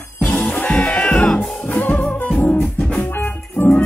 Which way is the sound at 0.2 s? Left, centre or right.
Centre.